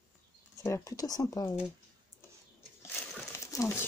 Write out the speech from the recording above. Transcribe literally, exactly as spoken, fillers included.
Ça a l'air plutôt sympa, ouais. Ensuite,